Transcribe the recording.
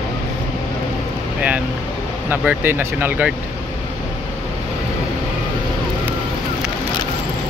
Ayan, number 10 National Guard.